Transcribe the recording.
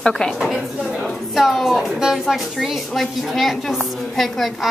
Okay. So there's like three, like you can't just pick like